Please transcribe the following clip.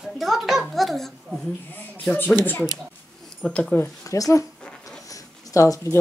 Два туда, два туда. Угу. Все, будем прикручивать. Вот такое кресло. Осталось приделать.